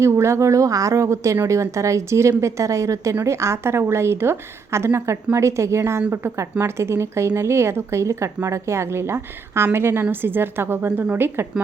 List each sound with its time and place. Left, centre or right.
0.0 s a woman's voice: right